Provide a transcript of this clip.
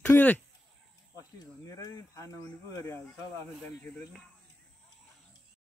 ठुङ्गे। Ostrich भन्ने र नि थाहा नहुने पो गरिहाल्छ सब आफ्नो जाने क्षेत्र नि।